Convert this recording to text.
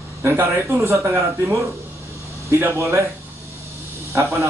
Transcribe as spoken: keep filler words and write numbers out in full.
Dan karena itu Nusa Tenggara Timur tidak boleh apa namanya.